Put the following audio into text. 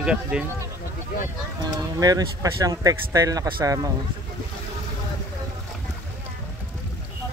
Bigat din. Meron pa siyang textile na kasama. Oh.